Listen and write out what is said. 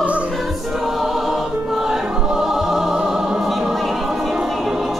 Can stop my heart. Keep leaning, keep leaning.